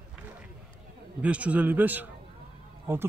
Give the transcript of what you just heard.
555 6.